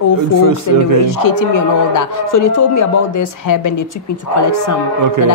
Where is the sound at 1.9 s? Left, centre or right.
Left.